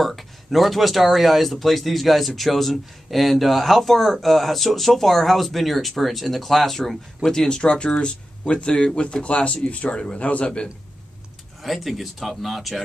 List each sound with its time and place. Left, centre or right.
0.0 s speech: centre; by 10.7 s left
11.6 s speech: centre